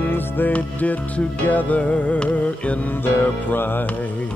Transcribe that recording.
They did together in their prime.